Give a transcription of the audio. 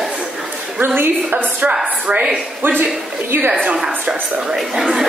Relief of stress, right? You guys don't have stress though, right?